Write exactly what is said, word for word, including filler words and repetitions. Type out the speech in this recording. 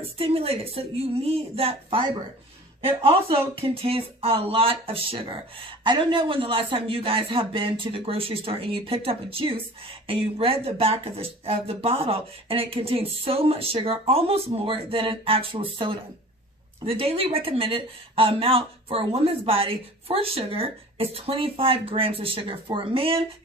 Stimulated, so you need that fiber. It also contains a lot of sugar. I don't know when the last time you guys have been to the grocery store and you picked up a juice and you read the back of the, of the bottle and it contains so much sugar, almost more than an actual soda. The daily recommended amount for a woman's body for sugar is twenty-five grams of sugar. For a man,